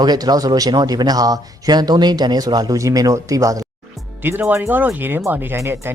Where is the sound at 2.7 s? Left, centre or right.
Right.